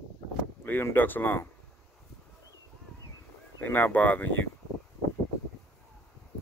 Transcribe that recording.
Leave them ducks alone. They not bothering you.